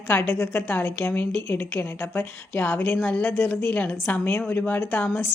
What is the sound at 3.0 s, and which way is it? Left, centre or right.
A woman's voice, left.